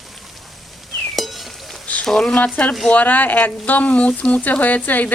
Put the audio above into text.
শোল মাছের বড়া একদম মুচমুচে হয়েছে, এই।